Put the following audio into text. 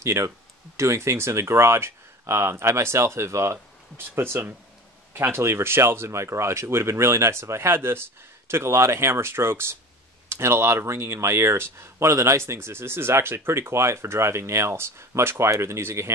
You know, doing things in the garage. I myself have just put some cantilevered shelves in my garage. It would have been really nice if I had this. Took a lot of hammer strokes and a lot of ringing in my ears. One of the nice things is this is actually pretty quiet for driving nails, much quieter than using a hammer.